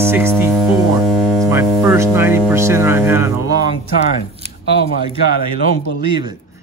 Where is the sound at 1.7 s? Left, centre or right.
Centre.